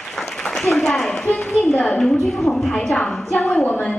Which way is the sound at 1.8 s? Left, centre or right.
Centre.